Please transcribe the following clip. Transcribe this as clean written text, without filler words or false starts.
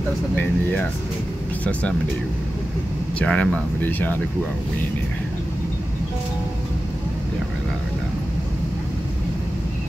နေမြေကဆက်ဆက်မနေဘူး။ကြားထဲမှာမလေးရှားတခုကဝင်နေတယ်။ပြန်ဝင်လာလာ။